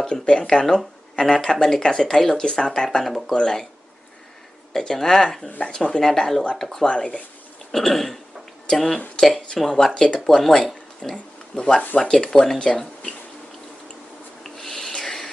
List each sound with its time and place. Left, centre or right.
0.2 s speech: centre
3.0 s throat clearing: centre
3.3 s speech: centre
4.7 s speech: centre
6.9 s speech: centre
7.7 s throat clearing: centre
8.6 s speech: centre
9.1 s throat clearing: centre
9.8 s speech: centre
11.5 s speech: centre
14.4 s rub: centre